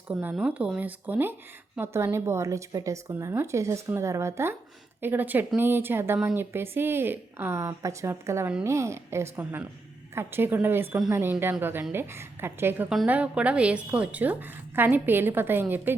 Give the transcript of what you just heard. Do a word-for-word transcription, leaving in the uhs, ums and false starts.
తోమేసుకొని మొత్తం అన్నీ బోర్లు ఇచ్చి పెట్టేసుకున్నాను. చేసేసుకున్న తర్వాత ఇక్కడ చట్నీ చేద్దామని చెప్పేసి పచ్చిమిరపకాయలు అవన్నీ వేసుకుంటున్నాను. కట్ చేయకుండా వేసుకుంటున్నాను ఏంటి అనుకోకండి, కట్ చేయకుండా కూడా వేసుకోవచ్చు, కానీ పేలిపోతాయని చెప్పి.